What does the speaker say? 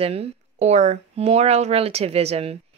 Or moral relativism.